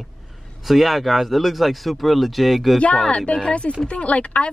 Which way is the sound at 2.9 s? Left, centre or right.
Centre.